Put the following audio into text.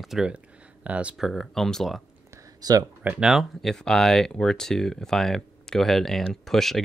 Through it as per Ohm's law. So right now, if I go ahead and push